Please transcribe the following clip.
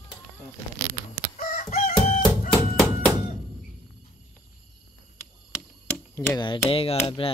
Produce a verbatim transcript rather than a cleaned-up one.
Giờ cái đây cái.